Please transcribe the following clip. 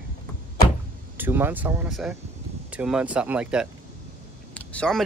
2 months, I want to say. 2 months, something like that. So I'm gonna